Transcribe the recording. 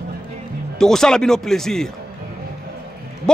Tokosala bino plaisir.